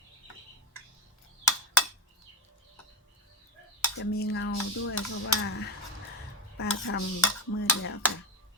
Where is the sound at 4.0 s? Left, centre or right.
Left.